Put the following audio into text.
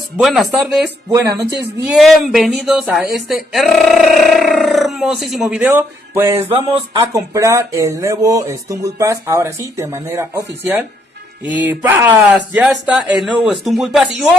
Buenas tardes, buenas noches, bienvenidos a este hermosísimo video. Pues vamos a comprar el nuevo Stumble Pass, ahora sí, de manera oficial. Y ¡paz! Ya está el nuevo Stumble Pass. Y ¡oh!